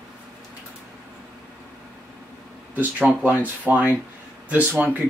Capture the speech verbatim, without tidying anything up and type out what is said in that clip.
This trunk line's fine. This one could